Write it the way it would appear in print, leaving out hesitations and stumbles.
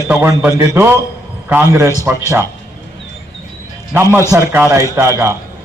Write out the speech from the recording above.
ತಗೊಂಡು ಬಂದಿದ್ದು ಕಾಂಗ್ರೆಸ್ ಪಕ್ಷ, ನಮ್ಮ ಸರ್ಕಾರ ಇದ್ದಾಗ.